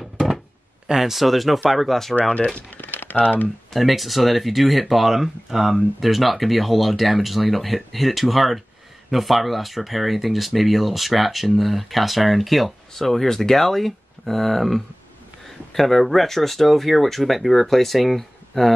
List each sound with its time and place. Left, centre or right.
0.9 s speech: centre
1.2 s speech: centre
2.5 s a sound: left
3.7 s speech: centre
18.5 s speech: centre